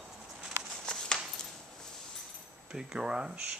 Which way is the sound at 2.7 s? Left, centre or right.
Centre.